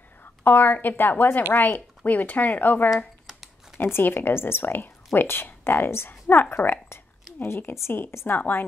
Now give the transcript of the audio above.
Or if that wasn't right, we would turn it over and see if it goes this way, which that is not correct. As you can see, it's not lined.